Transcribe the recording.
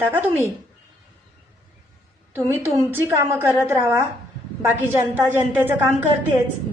का तुम्ही? तुम्ही तुमची कामं करत राहा, बाकी जनता जनतेचं काम करतेच.